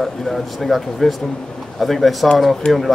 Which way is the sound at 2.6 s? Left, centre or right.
Left.